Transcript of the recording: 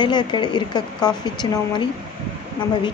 கடையில் இருக்க காஃபிச்சினோ மாதிரி நம்ம.